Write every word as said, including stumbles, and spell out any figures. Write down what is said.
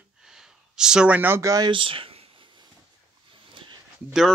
So right now, guys, there.